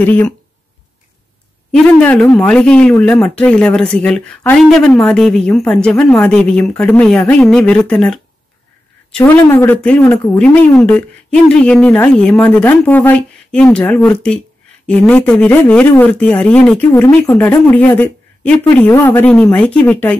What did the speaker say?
தெரியும். இருந்தாலும் மாளிகையில் உள்ள மற்ற இளவரசிகள் அறிந்தவன் மாதேவியும் பஞ்சவன் மாதேவியும் கடுமையாக என்னை வெறுத்தனர். சோழ மகுடத்தில் உனக்கு உரிமை உண்டு என்று எண்ணினால் ஏமாந்துதான் போவாய் என்றாள் ஒருத்தி. என்னை தவிர வேறு ஒருத்தி அரியணைக்கு உரிமை கொண்டாட முடியாது. எப்படியோ அவரை நீ மயக்கி விட்டாய்.